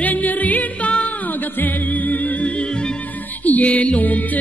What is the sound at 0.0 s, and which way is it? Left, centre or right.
Music, left.